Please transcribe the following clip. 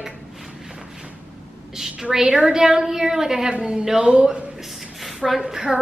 Straighter down here, like I have no front curl.